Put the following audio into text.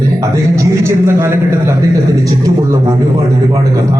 അദ്ദേഹം ജീവിച്ചിരുന്ന കാലഘട്ടത്തിൽ അദ്ദേഹത്തിന് ചുറ്റുമുള്ള ഒരുപാട് ഒരുപാട്.